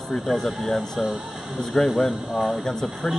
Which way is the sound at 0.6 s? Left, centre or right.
Centre.